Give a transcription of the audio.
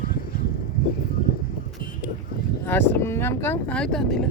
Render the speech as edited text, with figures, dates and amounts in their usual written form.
આશ્રમનું નામ કામ આવતા દિલા.